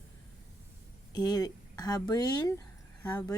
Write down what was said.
हे हा बैल.